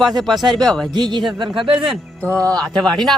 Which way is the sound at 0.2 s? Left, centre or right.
Centre.